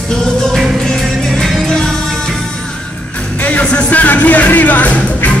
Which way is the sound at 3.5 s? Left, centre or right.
Left.